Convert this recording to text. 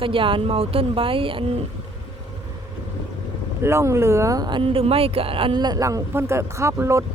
รยาน เมาเทินไบค์ ล่องเรือ หรือไม่ก็หลังเพิ่นก็ขับรถ